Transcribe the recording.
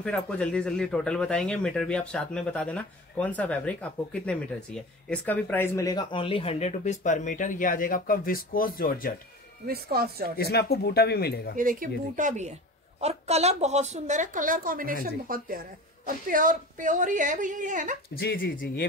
फिर आपको जल्दी जल्दी टोटल बताएंगे, मीटर भी आप साथ में बता देना कौन सा फैब्रिक आपको कितने मीटर चाहिए। इसका भी प्राइस मिलेगा only 100 rupees पर मीटर। ये आ जाएगा आपका viscose georgette. Viscose georgette, इसमें आपको बूटा भी मिलेगा। ये देखिए बूटा भी है और कलर बहुत सुंदर है, कलर कॉम्बिनेशन बहुत प्यारा है और प्योर प्योर ही है भैया ये, है ना? जी जी जी, ये।